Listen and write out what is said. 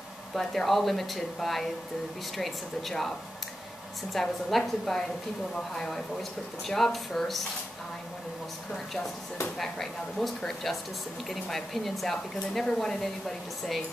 But they're all limited by the restraints of the job. Since I was elected by the people of Ohio, I've always put the job first. I'm one of the most current justices, in fact, right now the most current justice, and getting my opinions out because I never wanted anybody to say,